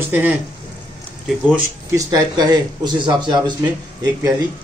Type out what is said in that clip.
समझते हैं कि गोश्त किस टाइप का है, उस हिसाब से आप इसमें एक प्याली।